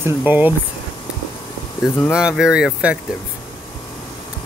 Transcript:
Bulbs is not very effective.